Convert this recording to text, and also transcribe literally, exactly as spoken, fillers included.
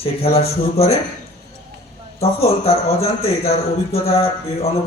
সে খেলা শুরু করে। তখন তার অজান্তেই তার অভিজ্ঞতা।